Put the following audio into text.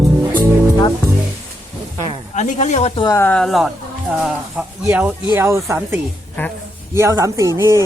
ครับ อันนี้เขาเรียกว่าตัวหลอดEL 34 ฮะ EL 34นี่